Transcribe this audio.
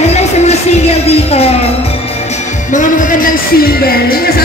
Hello sa mga single dito. Mga magagandang single.